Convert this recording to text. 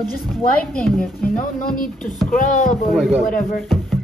Just wiping it, you know, no need to scrub or whatever.